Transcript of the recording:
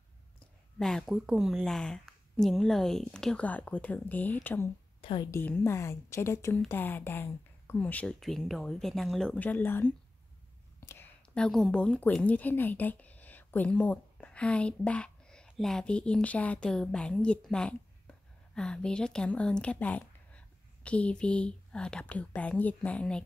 Và cuối cùng là những lời kêu gọi của Thượng Đế trong thời điểm mà trái đất chúng ta đang có một sự chuyển đổi về năng lượng rất lớn. Bao gồm 4 quyển như thế này đây. Quyển 1, 2, 3 là Vi in ra từ bản dịch mạng. Vi rất cảm ơn các bạn khi Vi đọc được bản dịch mạng này.